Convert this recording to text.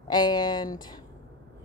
And